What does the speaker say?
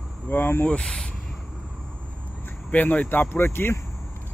Vamos pernoitar por aqui.